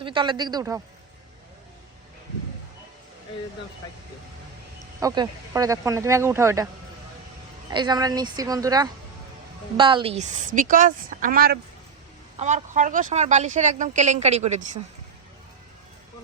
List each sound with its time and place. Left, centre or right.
0.0 s speech: centre
4.9 s speech: centre
7.7 s speech: centre